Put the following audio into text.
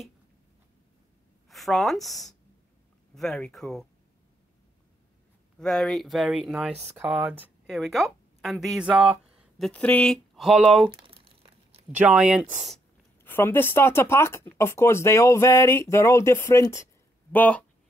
France. Very cool. Very, very nice card. Here we go. And these are the three holo giants from this starter pack. Of course, they all vary. They're all different. But